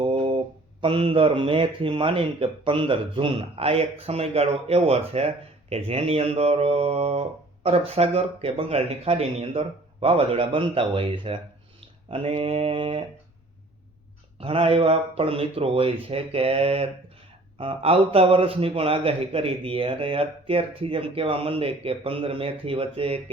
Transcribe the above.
15 મેથી માનીને કે 15 જૂન, આ એક સમયગાળો એવો છે કે જેની અંદર અરબ સાગર કે બંગાળની ખાડીની અંદર વાવાઝોડા બનતા હોય છે. અને ઘણા એવા પણ મિત્રો હોય છે કે આવતા વર્ષની પણ આગાહી કરી દઈએ અને અત્યારથી જ એમ કહેવા માંડે કે 15 મેથી વચ્ચે.